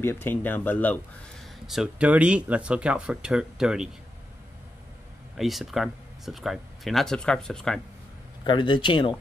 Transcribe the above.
Be obtained down below. So 30, let's look out for 30. Are you subscribed? Subscribe. If you're not subscribed, subscribe. Subscribe to the channel.